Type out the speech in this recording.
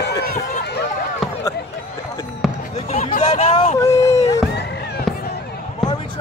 They can do that now? Why are we